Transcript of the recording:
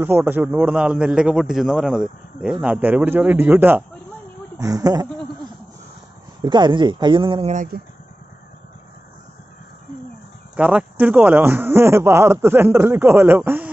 ഫോട്ടോഷൂട്ടിന് കൂടുന്ന ആൾ നെല്ലൊക്കെ പൊട്ടിച്ചെന്നാ പറയണത്. നാട്ടുകാരെ പിടിച്ചോടെ ഇടിക്കൂട്ടാ. ഒരു കാര്യം ചെയ്യ്, കയ്യൊന്നും ഇങ്ങനെ ഇങ്ങനെ ആക്കി. കറക്റ്റ് ഒരു കോലം, പാടത്ത് സെൻറ്ററിൽ കോലം.